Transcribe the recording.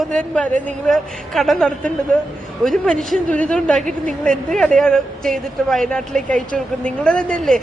സഹോദരന്മാരെ നിങ്ങൾ കട നടത്തേണ്ടത്. ഒരു മനുഷ്യൻ ദുരിതം ഉണ്ടാക്കിയിട്ട് നിങ്ങൾ എന്ത് കടയാണ് ചെയ്തിട്ട് വയനാട്ടിലേക്ക് അയച്ചു കൊടുക്കുന്നത്? നിങ്ങളുടെ തന്നെയല്ലേ.